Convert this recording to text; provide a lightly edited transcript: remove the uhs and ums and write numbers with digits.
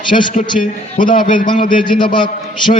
শেষ করছি। খুদা হাফেজ, বাংলাদেশ জিন্দাবাদ।